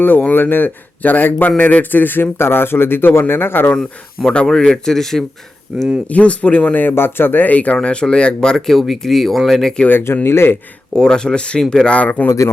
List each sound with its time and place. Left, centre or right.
0.0 s speech: left
3.8 s speech: centre
5.7 s speech: centre
6.1 s speech: left
7.8 s speech: centre
10.2 s speech: left
10.9 s speech: centre
11.9 s speech: left